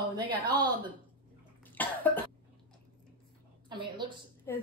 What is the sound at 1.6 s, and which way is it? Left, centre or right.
Cough, centre.